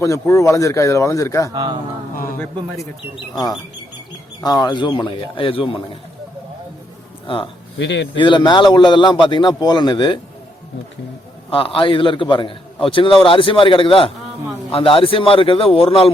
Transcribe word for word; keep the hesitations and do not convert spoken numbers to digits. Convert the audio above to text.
கொஞ்சம் புழு வளைஞ்சிருக்கா? இதில் வளைஞ்சிருக்கா? வெப்பு மாதிரி கட்டி இருக்கு. ஆ ஆ ஜூம் பண்ணுங்க ஐயா. ஐயா ஜூம் பண்ணுங்க. ஆ, வீடியோ. இதில் மேலே உள்ளதெல்லாம் பார்த்தீங்கன்னா போலன் இது. ஓகே. ஆ, ஆ, இதில் இருக்கு பாருங்க. சின்னதாக ஒரு அரிசி மாதிரி கிடக்குதா? அந்த அரிசி மாதிரி இருக்கிறது ஒரு நாள்.